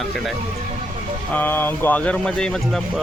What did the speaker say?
Market आहे. गुहागरमध्ये मतलब.